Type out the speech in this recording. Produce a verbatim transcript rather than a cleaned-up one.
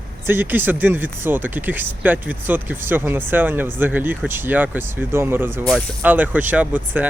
Це якийсь один відсоток, якихось п'ять відсотків всього населення взагалі хоч якось свідомо розвивається. Але хоча б це.